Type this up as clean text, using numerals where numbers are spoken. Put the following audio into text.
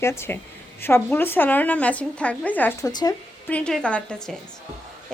ঠিক আছে, সবগুলো সালোয়ার না ম্যাচিং থাকবে, জাস্ট হচ্ছে প্রিন্টের কালারটা চেঞ্জ।